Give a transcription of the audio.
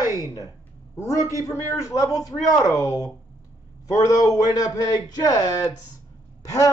Rookie Premieres Level 3 Auto for the Winnipeg Jets,